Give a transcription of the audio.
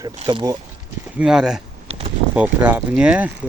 Żeby to było w miarę poprawnie.